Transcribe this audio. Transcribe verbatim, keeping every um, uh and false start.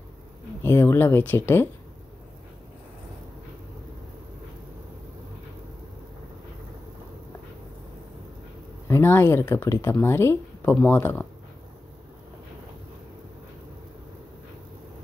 இதை உள்ளே வச்சுட்டு விநாயகருக்கு பிடித்த மாதிரி இப்போ மோதகம்.